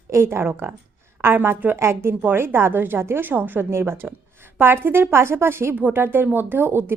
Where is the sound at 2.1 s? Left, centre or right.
Right.